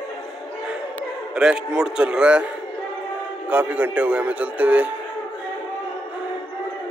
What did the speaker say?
Rest mode चल रहा है, काफ़ी घंटे हो गए हमें चलते हुए।